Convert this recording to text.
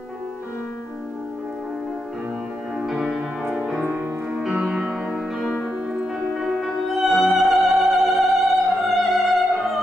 (no speech)